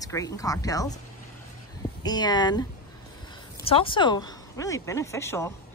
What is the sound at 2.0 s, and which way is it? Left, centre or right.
Speech, centre.